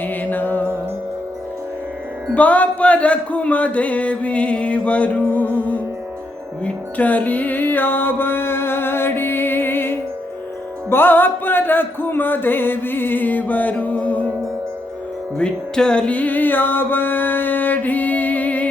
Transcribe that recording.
बाप रखुम देवी वरू विठ्ठली आवडी, बाप रखुम देवी वरू विठ्ठली आवडी.